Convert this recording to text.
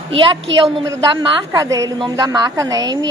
E aqui é o número da marca dele, o nome da marca, né?